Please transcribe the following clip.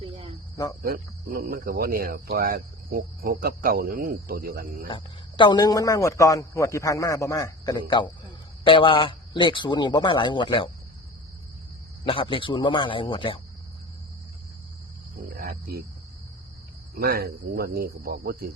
ตัวอย่าง เนาะ มันก็บ่เนี่ยเพราะว่าหกกับเก้านี่มันตัวเดียวกันนะ ครับ 91มันมางวดก่อนงวดที่ผ่านมาบ่มาก็เลขเก้าแต่ว่าเลขศูนย์นี่บ่มาหลายงวดแล้วนะครับ เลขศูนย์บ่มาหลายงวดแล้ว อาจสิ มางวดนี้ก็บอกว่าถือ